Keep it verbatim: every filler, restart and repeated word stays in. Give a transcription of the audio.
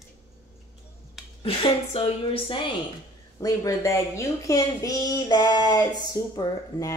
And so you're saying, Libra, that you can be that supernatural.